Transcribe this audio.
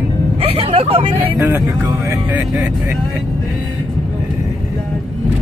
No comment. No comment.